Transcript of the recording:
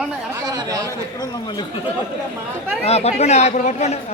పట్టుకోండి, ఇప్పుడు పట్టుకోండి.